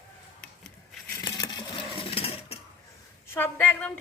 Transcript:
সবটা একদম।